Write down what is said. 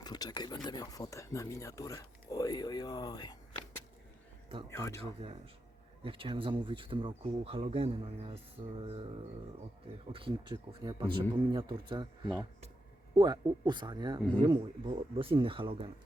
Poczekaj, będę miał fotę na miniaturę. Oj, oj, oj. Także wiesz, ja chciałem zamówić w tym roku halogeny, no nie, od Chińczyków, nie? Patrzę po miniaturce, No. USA, nie? Mówię mój, bo jest inny halogen.